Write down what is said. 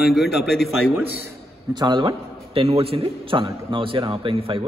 I'm going to apply the 5 volts in channel 1, 10 volts in the channel 2. Now here I'm applying the 5 volts.